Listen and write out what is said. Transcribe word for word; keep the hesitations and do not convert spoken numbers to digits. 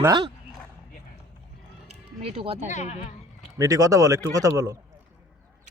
না? একটু কথা কইবে। মেয়েটি কথা বলো, একটু কথা বলো।